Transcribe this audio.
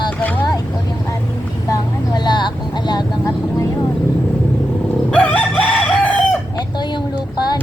Gawa, ito yung ating libangan. Wala akong alagang apo ngayon. Ito yung lupa.